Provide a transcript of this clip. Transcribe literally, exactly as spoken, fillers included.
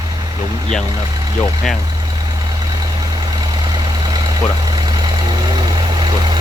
หลุมเอียงครับโยกแห้ง ปวดอ่ะ โอ้ปวด